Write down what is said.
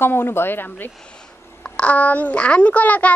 कमाउनु भयो राम्रै? हामी कलाकार।